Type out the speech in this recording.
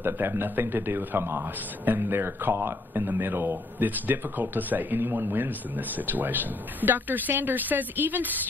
That they have nothing to do with Hamas, and they're caught in the middle. It's difficult to say anyone wins in this situation. Dr. Sanders says even